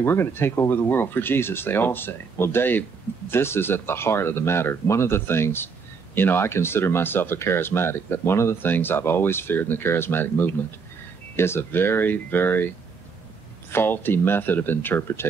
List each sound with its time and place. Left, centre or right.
0.0 s speech: left